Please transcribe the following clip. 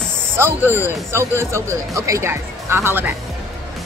So good, so good, so good. Okay, you guys, I'll holla back.